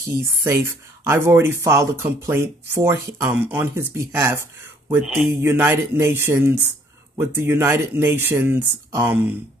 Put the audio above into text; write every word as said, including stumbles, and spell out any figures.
He's safe. I've already filed a complaint for um on his behalf with the United Nations, with the United Nations um.